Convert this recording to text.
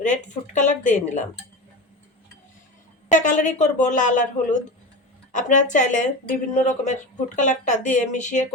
Red food colour দিয়ে নিলাম। কালারই করব লাল আর হলুদ। আপনারা চাইলে বিভিন্ন রকমের ফুড কালারটা দিয়ে মিশিয়ে।